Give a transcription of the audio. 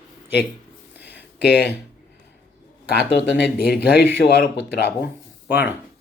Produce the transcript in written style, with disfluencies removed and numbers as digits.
એક કે કાં તો તને દીર્ઘાયુષ્યવાળો પુત્ર આપો, પણ.